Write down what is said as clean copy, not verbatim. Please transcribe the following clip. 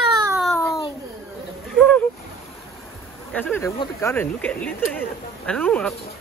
Guys, look at the water current. Look at little. I don't know.